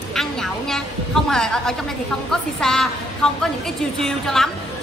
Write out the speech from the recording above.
Ăn nhậu nha, không hề ở trong đây thì không có shisha, không có những cái chiêu chiêu cho lắm.